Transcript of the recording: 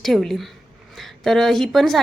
ठेवली. तर ही पण साडी.